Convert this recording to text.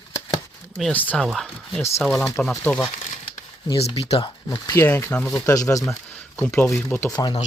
Jest cała lampa naftowa, niezbita, no piękna, no to też wezmę kumplowi, bo to fajna.